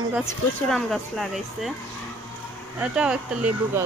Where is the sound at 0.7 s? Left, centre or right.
Centre.